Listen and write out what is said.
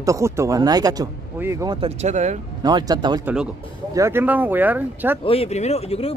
Justo, weón, nadie cachó. Oye, ¿cómo está el chat? A ver. No, el chat está vuelto loco. ¿Ya quién vamos a wear? ¿Chat? Oye, primero, yo creo que